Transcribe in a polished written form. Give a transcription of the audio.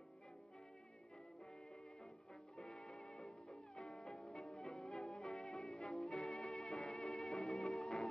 (no speech)